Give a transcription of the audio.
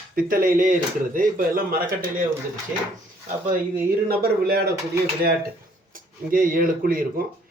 பித்தளையிலே இருக்கிறது. இப்போ எல்லாம் மரக்கட்டையிலே வந்துடுச்சு. அப்போ இது இரு நபர் விளையாடக்கூடிய விளையாட்டு. இங்கே 7 குழி இருக்கும்.